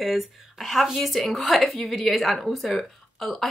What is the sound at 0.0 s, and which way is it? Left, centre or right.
Speech, centre.